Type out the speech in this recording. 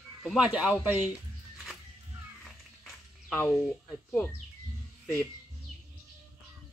ผมว่าจะเอาไป เป่าไอ้พวก เศษ